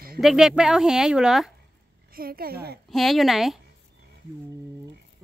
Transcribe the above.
เด็กๆไปเอาแหอยู่เหรอ แหไก่ แหอยู่ไหน อยู่